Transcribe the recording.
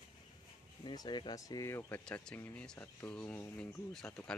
Ini saya kasih obat cacing ini 1 minggu satu kali.